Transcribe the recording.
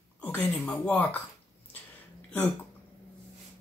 Okay, in my walk. Look.